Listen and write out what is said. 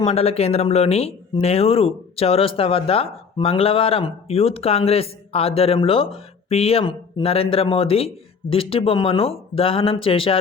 మండల కేంద్రంలోని నెహ్రూ చౌరస్తా వద్ద మంగళవారం యూత్ కాంగ్రెస్ ఆధ్వర్యంలో పీఎం నరేంద్ర మోదీ దిష్టిబొమ్మను దహనం చేశారు.